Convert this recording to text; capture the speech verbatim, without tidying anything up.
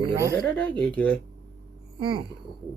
เดี๋ยวเดี๋ยวเดี๋ยวเดี๋ยวเฉย อืม โอ้โห